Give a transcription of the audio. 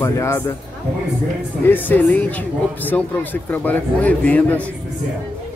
Trabalhada. Excelente opção para você que trabalha com revendas.